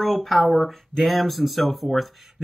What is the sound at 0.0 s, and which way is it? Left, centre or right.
Speech, centre.